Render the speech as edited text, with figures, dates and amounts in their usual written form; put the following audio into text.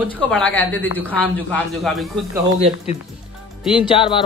मुझको बड़ा कहते थे जुकाम जुकाम जुकाम, खुद का हो गया 3-4 बार।